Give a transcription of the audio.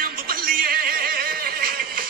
امب بلیے۔